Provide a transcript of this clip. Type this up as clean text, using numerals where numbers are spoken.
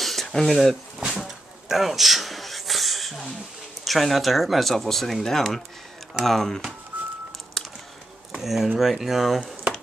I'm gonna, ouch, try not to hurt myself while sitting down. And right now,